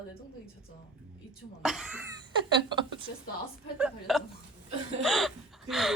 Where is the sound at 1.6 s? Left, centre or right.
Centre.